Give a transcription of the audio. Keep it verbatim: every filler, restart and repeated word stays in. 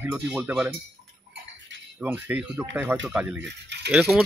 গাফিলতি বলতে পারেন, এবং সেই সুযোগটাই হয়তো কাজে লেগেছে। এরকমও।